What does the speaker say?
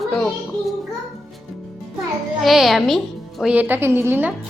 আমি ওই এটাকে নিলি না?